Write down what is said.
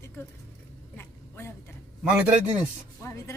නෑ, ඔයා විතරයි. මං විතරයි දිනේෂ්. ඔයා විතරයි.